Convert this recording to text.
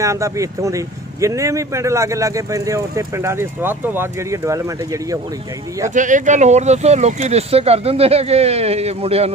آہندا وی ایتھوں دی، جنے وی پنڈ لاگے لاگے پیندے آ، اوتھے پنڈاں دی ودھ توں ودھ جیہڑی ڈویلپمنٹ جیہڑی آ ہونی چاہیدی آ۔ اچھا، اک گل ہور دسو، لوکی رشتے کر دیندے ہیگے منڈیاں نوں؟